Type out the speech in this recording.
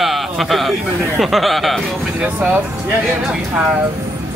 We open this up. Yeah. And we have.